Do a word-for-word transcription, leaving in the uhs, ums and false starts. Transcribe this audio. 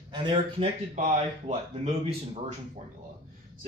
And they are connected by what? The Mobius inversion formula. So